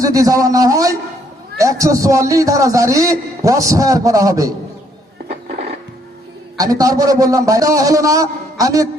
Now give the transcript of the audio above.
যদি যাওয়া না হয় 144 ধারা জারি, ক্রস ফায়ার করা হবে। আমি তারপরে বললাম, ভাই দেওয়া হলো না। আমি।